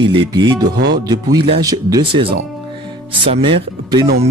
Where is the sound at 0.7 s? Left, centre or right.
Right.